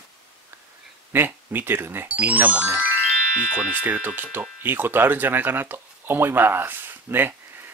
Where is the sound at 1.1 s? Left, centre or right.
Right.